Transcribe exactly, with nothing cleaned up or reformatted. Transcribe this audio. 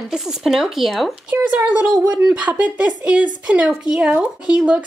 This is Pinocchio. Here's our little wooden puppet. This is Pinocchio. He looks